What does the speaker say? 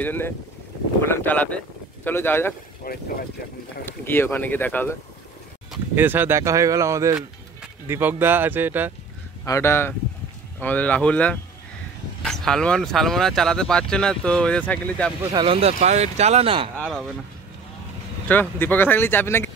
জন্যে বললাম চালাতে। চলো যাওয়া যাক, গিয়ে ওখানে গিয়ে দেখা হবে। এদের সাথে দেখা হয়ে গেল, আমাদের দীপক দা আছে এটা, আর ওটা আমাদের রাহুল দা। সালমান আর চালাতে পারছে না, তো ওদের সাইকেলে চাপবো। সালমান দা পার একটু চালা না, আর হবে না। তো দীপকের সাইকেলে চাপি নাকি?